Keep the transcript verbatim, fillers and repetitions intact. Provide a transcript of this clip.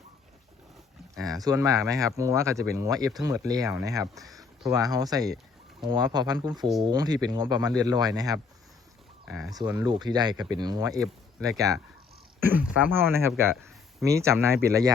อ่าส่วนมากนะครับงัวก็จะเป็นงัว F ทั้งหมดแล้วนะครับ เพราะว่าเขาใส่งัวพ่อพันธุ์คุ้มฝูงที่เป็นงัวประมาณเลือดลอยนะครับ อ่าส่วนลูกที่ได้ก็เป็นงัว F และก็ ฟาร์มเฮานะครับก็มีจำหน่ายเป็นระยะ